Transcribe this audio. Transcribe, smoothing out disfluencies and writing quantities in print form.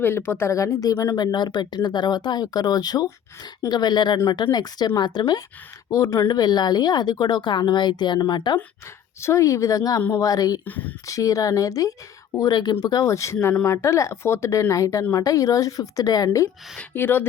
వెళ్ళిపోతారు. కానీ దీవెన బెండారు పెట్టిన తర్వాత ఆ యొక్క రోజు ఇంకా వెళ్ళారనమాట. నెక్స్ట్ డే మాత్రమే ఊరు నుండి వెళ్ళాలి. అది కూడా ఒక ఆనవాయితీ అనమాట. సో ఈ విధంగా అమ్మవారి చీర అనేది ఊరేగింపుగా వచ్చిందనమాట. Fourth day night అనమాట. ఈరోజు ఫిఫ్త్ డే అండి. ఈరోజు.